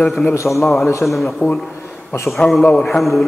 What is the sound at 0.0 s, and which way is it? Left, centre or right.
A man's voice, centre.